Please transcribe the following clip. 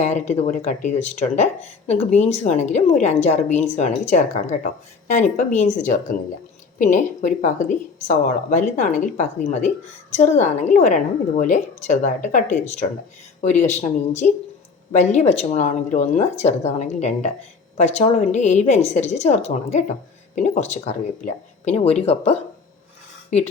Carrot ഇതുപോലെ cut ചെയ്ത് വെച്ചിട്ടുണ്ട്. നിങ്ങൾക്ക് ബീൻസ് വേണമെങ്കിലും ഒരു 5-6 ബീൻസ് വേണമെങ്കിൽ ചേർക്കാം കേട്ടോ. ഞാനിപ്പോൾ ബീൻസ് ചേർക്കുന്നില്ല. പിന്നെ ഒരു പകുതി സവാള, വലുതാണെങ്കിൽ പകുതി മതി, ചെറുതാണെങ്കിൽ ഒരെണ്ണം ഇതുപോലെ ചെറുതായിട്ട് കട്ട് ചെയ്ത് വെച്ചിട്ടുണ്ട്. ഒരു കഷ്ണം ഇഞ്ചി, വലിയ പച്ചമുളകാണെങ്കിൽ ഒന്ന്, ചെറുതാണെങ്കിൽ രണ്ട്. പച്ചമുളകിന്റെ എരിവനുസരിച്ച് ചേർത്തോണം കേട്ടോ. പിന്നെ കുറച്ച് കറിവേപ്പില, പിന്നെ ഒരു കപ്പ്.